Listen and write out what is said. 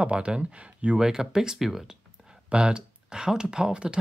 Button, you wake up Bixby with. But how to power off the